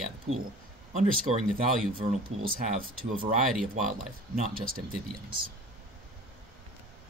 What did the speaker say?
At the pool, underscoring the value vernal pools have to a variety of wildlife, not just amphibians.